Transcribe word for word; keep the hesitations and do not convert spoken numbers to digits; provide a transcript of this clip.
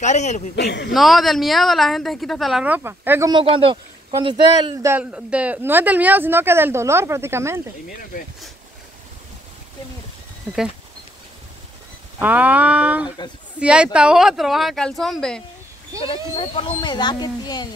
En el juijuí. No, del miedo la gente se quita hasta la ropa. Es como cuando, cuando usted, del, de, de, no es del miedo, sino que del dolor prácticamente. Y miren, ve. ¿Qué mira? ¿Qué? Ah, sí, ahí está otro, baja calzón, ve. Pero es que es por la humedad que tiene.